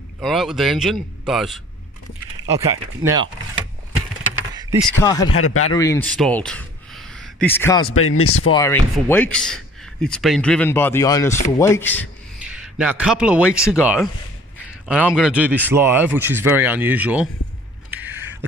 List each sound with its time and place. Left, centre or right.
0.2 s speech: centre
4.9 s speech: centre
5.3 s speech: left
5.7 s speech: centre
7.8 s speech: left
8.5 s speech: centre
17.9 s a sound: centre